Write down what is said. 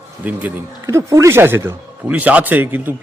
দিনকে দিন। কিন্তু পুলিশ আছে তো। পুলিশ আছে, কিন্তু।